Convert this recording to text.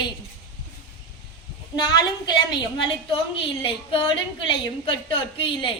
நாளும் கிழமையும் வலுத்தோங்கி இல்லை, கேடும் கிளையும் கெட்டோர்க்கு இல்லை.